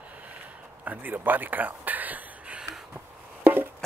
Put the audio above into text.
I need a body count.